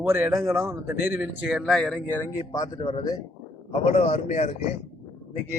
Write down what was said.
ஒவ்வொரு இடங்களும் அந்த நீர்வீழ்ச்சிகள்லாம் இறங்கி இறங்கி பார்த்துட்டு வர்றது அவ்வளோ அருமையாக இருக்குது. இன்னைக்கு.